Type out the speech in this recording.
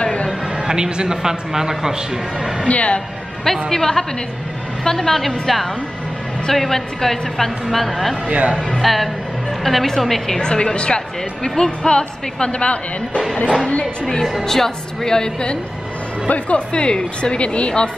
And he was in the Phantom Manor costume. Yeah. Basically what happened is Thunder Mountain was down, so we went to go to Phantom Manor. Yeah. And then we saw Mickey, so we got distracted. We've walked past Big Thunder Mountain and it's literally just reopened. But we've got food, so we can eat our